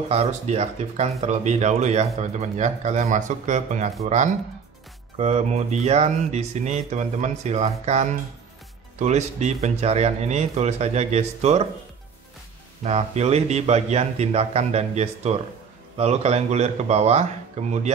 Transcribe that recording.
Harus diaktifkan terlebih dahulu ya teman-teman ya. Kalian masuk ke pengaturan, kemudian di sini teman-teman silahkan tulis di pencarian ini, tulis saja gestur. Nah, pilih di bagian tindakan dan gestur. Lalu kalian gulir ke bawah, kemudian